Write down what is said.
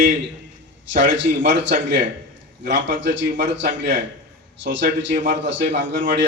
शाळेची इमारत चांगली आहे, ग्रामपंचायतची इमारत चांगली आहे, सोसायटीची इमारत असेल, अंगणवाडी.